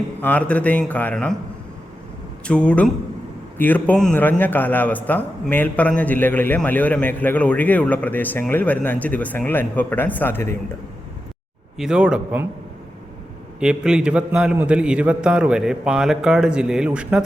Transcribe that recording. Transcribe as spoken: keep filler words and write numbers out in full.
ആർദ്രതയും കാരണം ചൂടും ഈർപ്പവും നിറഞ്ഞ കാലാവസ്ഥ മേൽപ്പറഞ്ഞ ജില്ലകളിലെ മലയോര മേഖലകൾ ഒഴികെയുള്ള പ്രദേശങ്ങളിൽ വരുന്ന അഞ്ച് ദിവസങ്ങളിൽ അനുഭവപ്പെടാൻ സാധ്യതയുണ്ട്. ഇതോടൊപ്പം ഏപ്രിൽ ഇരുപത്തിനാല് മുതൽ ഇരുപത്താറ് വരെ പാലക്കാട് ജില്ലയിൽ ഉഷ്ണ.